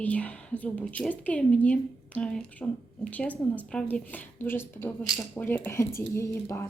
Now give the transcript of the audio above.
Зубочистки. Мені, якщо чесно, насправді дуже сподобався колір цієї банки.